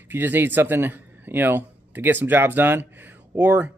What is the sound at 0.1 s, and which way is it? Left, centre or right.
Speech, right.